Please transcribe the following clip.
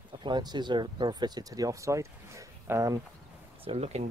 Appliances are fitted to the offside. So looking